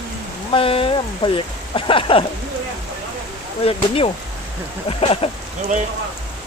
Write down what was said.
แม่มพระเอก พระเอกเดอะนิว ไป